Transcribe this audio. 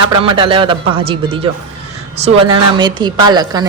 આપણા માટે લેવા હતા ભાજી બધી, જો સુવાદાણા, મેથી, પાલક અને.